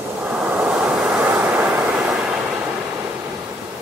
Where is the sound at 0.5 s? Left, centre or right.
Centre.